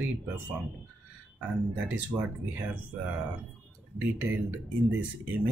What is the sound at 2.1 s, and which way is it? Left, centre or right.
Speech, right.